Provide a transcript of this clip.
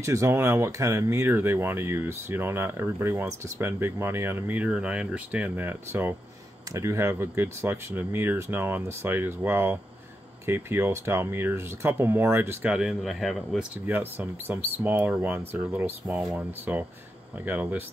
Each his own on what kind of meter they want to use. You know, not everybody wants to spend big money on a meter, and I understand that. So I do have a good selection of meters now on the site as well. KPO style meters. There's a couple more I just got in that I haven't listed yet. Some smaller ones. They're little small ones. So I got to list